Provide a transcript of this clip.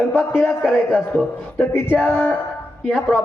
स्वयंपाक तिलाच करायचा असतो. तर तिच्या ह्या प्रॉब्लेम.